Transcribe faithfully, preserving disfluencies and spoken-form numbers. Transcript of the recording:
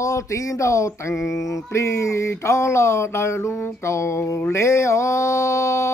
Tin đâu tầng pli cho lo đời lu cầu lê ô.